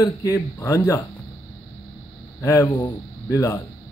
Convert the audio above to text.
के भांजा है वो बिलाल।